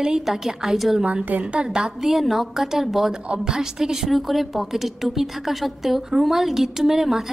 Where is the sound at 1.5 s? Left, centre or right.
Right.